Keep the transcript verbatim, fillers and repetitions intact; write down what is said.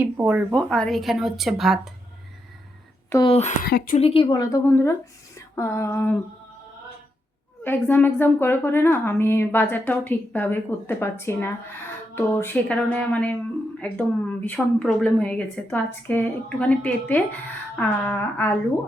বলবো। আর এখানে হচ্ছে ভাত। তো অ্যাকচুয়ালি কি বলো তো বন্ধুরা, এক্সাম এক্সাম করে করে না আমি বাজারটাও ঠিকভাবে করতে পারছি না, তো সে কারণে মানে একদম ভীষণ প্রবলেম হয়ে গেছে। তো আজকে একটুখানি পেঁপে, আলু।